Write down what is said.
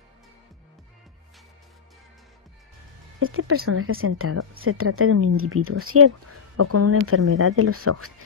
Este personaje sentado se trata de un individuo ciego o con una enfermedad de los ojos.